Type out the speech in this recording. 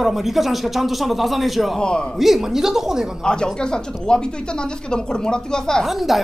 お前リカちゃんしかちゃんとしたの出さねえしよ。はい。いい、お前二度と来ねえからな。あ、じゃあお客さん、ちょっとお詫びといったなんですけども、これもらってください。なんだよ。